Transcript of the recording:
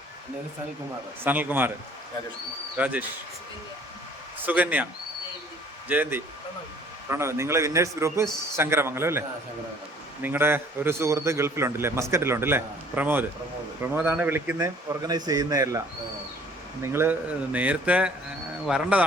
എന്റെ പേര് സനിൽകുമാർ. സനൽകുമാർ. രാജേഷ്. രാജേഷ്, സുകന്യ, ജയന്തി, പ്രണവ്. നിങ്ങളെ വിന്നേഴ്സ് ഗ്രൂപ്പ് ശങ്കരമംഗലം അല്ലേ? നിങ്ങളുടെ ഒരു സുഹൃത്ത് ഗൾഫിലുണ്ടല്ലേ, മസ്കറ്റിലുണ്ടല്ലേ, പ്രമോദ്. പ്രമോദാണ് വിളിക്കുന്നത്, ഓർഗനൈസ് ചെയ്യുന്നതെല്ലാം. നിങ്ങൾ നേരത്തെ വരേണ്ടതാണ്.